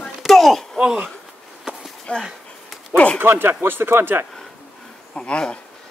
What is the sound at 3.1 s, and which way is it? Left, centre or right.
Speech, right.